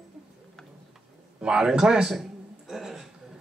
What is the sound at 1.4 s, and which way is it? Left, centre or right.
Speech, centre.